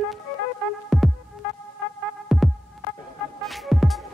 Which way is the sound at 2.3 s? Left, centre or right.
Centre.